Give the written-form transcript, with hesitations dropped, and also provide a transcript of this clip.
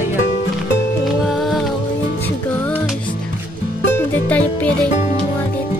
Ayan. Wow, ayan siya guys. Hindi tayo pwede kumuha dito.